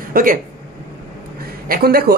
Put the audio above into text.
ওকে, এখন দেখো।